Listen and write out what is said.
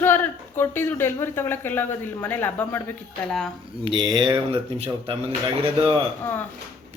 ಶುಕ್ರವಾರ ಕೊಟ್ಟಿದ್ರು ಡೆಲಿವರಿ ತಗೊಳಕ್ಕೆಲ್ಲ ಆಗೋದಿಲ್ಲ, ಮನೇಲಿ ಹಬ್ಬ ಮಾಡ್ಬೇಕಿತ್ತಲ್ಲ. ಏ, ಒಂದು 10 ನಿಮಿಷ ಹೋಗ್ತಾ ಬಂದಿದ್ದಾಗಿರೋದು. ಹಾಂ.